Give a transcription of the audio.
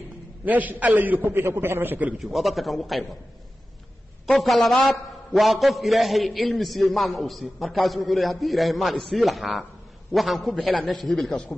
Meeshii Alla yidhi ku bixi, ku bixina meesha kale ka joogo. Waa dadka kan ugu khayr badan. Qofka labaad waa qof Ilaahay cilmi siiyey, maalna uu siiyey. Markaasu wuxuu leeyahy haddii Ilaahay maal isii lahaa waxaan ku bixi lahaa meesha hebelkaas ku.